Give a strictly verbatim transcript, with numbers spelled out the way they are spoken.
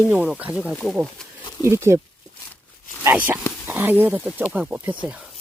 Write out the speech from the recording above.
용으로 가져갈 거고, 이렇게 아샤, 아, 얘도 또 쪽파가 뽑혔어요.